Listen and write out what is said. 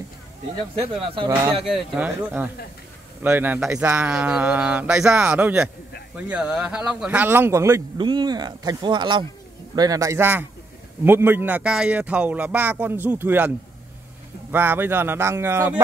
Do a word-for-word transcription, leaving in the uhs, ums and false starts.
Tí sắp xếp rồi làm sao đi xe kia để chở luôn. À. Đây là đại gia, đại gia ở đâu nhỉ? Mình ở Hạ Long, Quảng Ninh. Hạ Long, Quảng Ninh, đúng thành phố Hạ Long. Đây là đại gia. Một mình là cai thầu là ba con du thuyền. Và bây giờ là đang.